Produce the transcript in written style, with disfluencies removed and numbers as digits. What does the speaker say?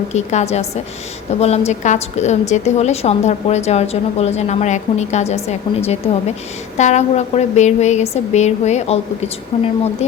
কি কাজ আছে। তো বললাম যে কাজ যেতে হলে সন্ধ্যার পরে যাওয়ার জন্য। বললো যে আমার এখনই কাজ আছে, এখনই যেতে হবে। তাড়াহুড়া করে বের হয়ে গেছে। বের হয়ে অল্প কিছুক্ষণের মধ্যেই।